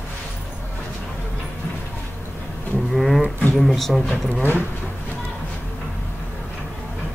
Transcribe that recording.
20, je vais mettre 180.